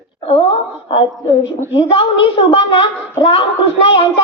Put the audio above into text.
हो, जिजाऊंनी शिवबांना रामकृष्ण यांच्या.